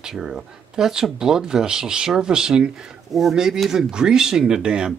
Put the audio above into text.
Material. That's a blood vessel servicing or maybe even greasing the damn.